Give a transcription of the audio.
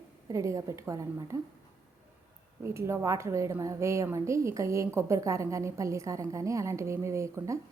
రెడీగా పెట్టుకోవాలన్నమాట. వీటిలో వాటర్ వేయమండి. ఇక ఏం కొబ్బరి కారం కానీ పల్లీ కారం కానీ అలాంటివి ఏమీ వేయకుండా.